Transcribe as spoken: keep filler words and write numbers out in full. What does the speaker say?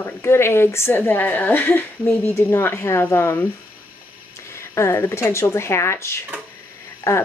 Good eggs that uh, maybe did not have um, uh, the potential to hatch. Uh,